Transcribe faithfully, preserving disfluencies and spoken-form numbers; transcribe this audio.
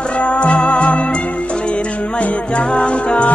รางกลิ่นไม่จางจา